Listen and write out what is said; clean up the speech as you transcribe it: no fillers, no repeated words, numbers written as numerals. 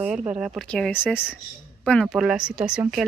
Él, ¿verdad? Porque a veces, bueno, por la situación que él